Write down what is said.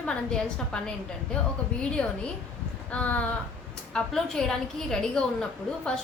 మనం చేయాల్సిన పని ఏంటంటే, ఒక వీడియోని అప్లోడ్ చేయడానికి రెడీగా ఉన్నప్పుడు ఫస్ట్.